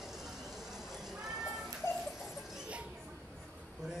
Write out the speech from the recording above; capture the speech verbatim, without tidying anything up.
これ。